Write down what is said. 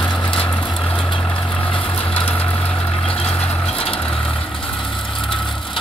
(no speech)